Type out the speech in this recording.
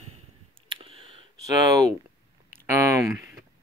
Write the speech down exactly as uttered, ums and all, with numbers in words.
So, um.